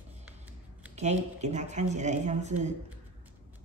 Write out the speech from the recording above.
OK，给它看起来像是。